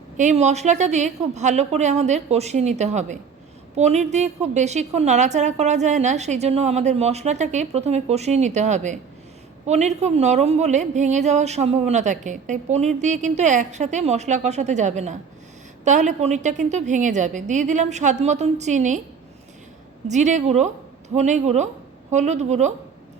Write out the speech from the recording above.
এই মশলাটা দিয়ে খুব ভালো করে আমাদের কষিয়ে নিতে হবে। পনির দিয়ে খুব বেশিক্ষণ নাড়াচাড়া করা যায় না, সেই জন্য আমাদের মশলাটাকে প্রথমে কষিয়ে নিতে হবে। পনির খুব নরম বলে ভেঙে যাওয়ার সম্ভাবনা থাকে, তাই পনির দিয়ে কিন্তু একসাথে মশলা কষাতে যাবে না, তাহলে পনিরটা কিন্তু ভেঙে যাবে। দিয়ে দিলাম স্বাদ মতন চিনি, জিরে গুঁড়ো, ধনে গুঁড়ো, হলুদ গুঁড়ো।